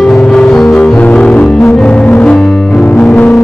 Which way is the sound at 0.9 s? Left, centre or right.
Left.